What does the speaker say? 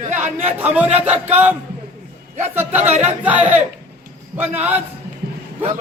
हे अन्याय थांबवण्याचं काम या सत्ताधाऱ्यांचं आहे, पण आज.